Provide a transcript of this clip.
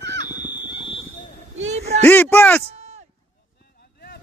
И пас!